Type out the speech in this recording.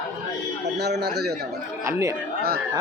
14.5తో చెబుతాను. అన్నీ.